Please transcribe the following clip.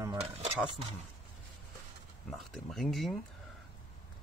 Einmal einen passenden nach dem Ringeln.